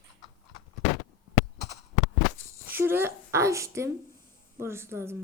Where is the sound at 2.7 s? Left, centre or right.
Centre.